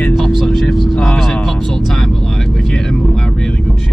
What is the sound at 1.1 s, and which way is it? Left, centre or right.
Music, centre.